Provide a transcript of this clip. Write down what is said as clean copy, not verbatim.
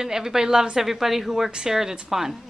And everybody loves everybody who works here, and it's fun.